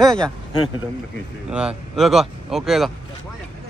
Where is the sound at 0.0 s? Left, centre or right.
Centre.